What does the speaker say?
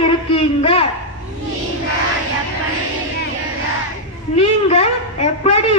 இருக்கீங்க? நீங்கள் எப்படி?